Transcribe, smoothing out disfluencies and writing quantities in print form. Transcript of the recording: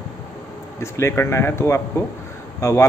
Display करना है तो आपको वॉल।